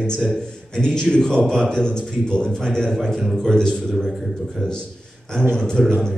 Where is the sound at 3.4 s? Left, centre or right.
Centre.